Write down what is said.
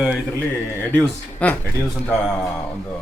ಇದರಲ್ಲಿ ಎಡ್ಯೂಸ್ ಅಂತ ಒಂದು.